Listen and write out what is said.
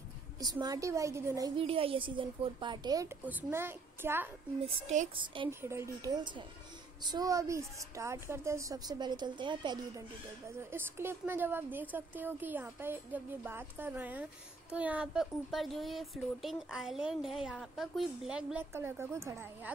Smarty भाई की जो नई वीडियो आई है सीजन 4 पार्ट 8, उसमें क्या mistakes and hidden details हैं। सो अभी स्टार्ट करते हैं। सबसे पहले चलते हैं पहली हिडन डिटेल पर। तो इस क्लिप में जब आप देख सकते हो कि यहाँ पर जब ये बात कर रहे हैं तो यहाँ पर ऊपर जो ये फ्लोटिंग आइलैंड है, यहाँ पर कोई black black colour का कोई खड़ा है। या।